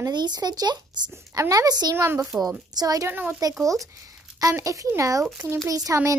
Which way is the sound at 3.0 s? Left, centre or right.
Right.